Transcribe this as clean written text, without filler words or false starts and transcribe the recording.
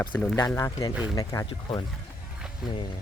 นับสนุนด้านล่างแค่นั้นเองนะคะทุกคน นี่